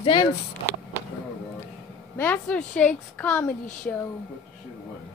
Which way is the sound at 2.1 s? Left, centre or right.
Centre.